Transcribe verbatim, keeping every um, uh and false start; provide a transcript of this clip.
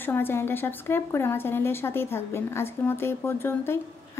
আমার চ্যানেলটা সাবস্ক্রাইব করে আমার চ্যানেলের সাথেই থাকবেন। আজকের মতো এই পর্যন্তই।